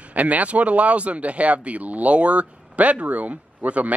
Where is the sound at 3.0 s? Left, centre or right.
Right.